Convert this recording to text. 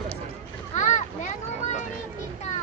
あ、目の前に来た。